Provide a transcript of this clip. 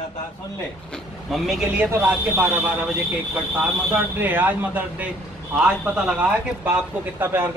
सुन ले, मम्मी के लिए तो रात के 12-12 बजे केक कटता है। मदर्स डे आज, मदर्स डे आज पता लगा है कि बाप को कितना प्यार।